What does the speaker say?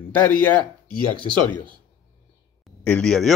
Indumentaria y accesorios. El día de